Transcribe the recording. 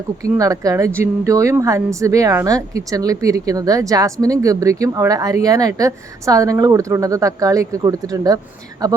Cooking നടക്കുകയാണ്. ജിൻഡോയും ഹൻസിബയാണ് കിച്ചണിൽ ഇപ്പോൾ ഇരിക്കുന്നത്. ജാസ്മിനും ഗബ്രിക്കും അവിടെ അരിയാനായിട്ട് സാധനങ്ങൾ കൊടുത്തിട്ടുണ്ട്. അത് തക്കാളിയൊക്കെ കൊടുത്തിട്ടുണ്ട്. അപ്പോൾ